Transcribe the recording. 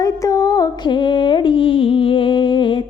તો ખેડીએ.